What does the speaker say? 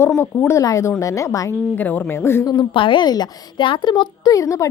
ഓർമ്മ കൂടുതലായതുകൊണ്ട് തന്നെ ഭയങ്കര ഓർമ്മയാണ്, ഒന്നും പറയാനില്ല. രാത്രി മൊത്തം ഇരുന്ന്.